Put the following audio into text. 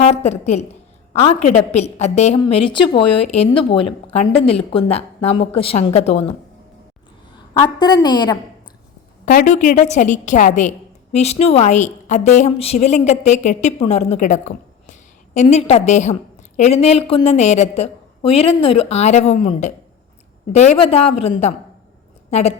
യഥാർത്ഥത്തിൽ ആ കിടപ്പിൽ അദ്ദേഹം മരിച്ചുപോയോ എന്നുപോലും കണ്ടു നിൽക്കുന്ന നമുക്ക് ശങ്ക തോന്നും. അത്ര നേരം കടുകിട ചലിക്കാതെ വിഷ്ണുവായി അദ്ദേഹം ശിവലിംഗത്തെ കെട്ടിപ്പുണർന്നു കിടക്കും. എന്നിട്ടദ്ദേഹം എഴുന്നേൽക്കുന്ന നേരത്ത് ഉയരുന്നൊരു ആരവമുണ്ട്. ദേവതാവൃന്ദം നടത്തി.